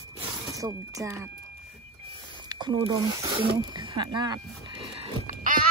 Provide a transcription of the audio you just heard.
ส่งจาก คุณอุดมสิงหนาถ